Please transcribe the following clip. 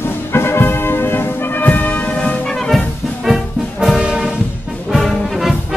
(no speech)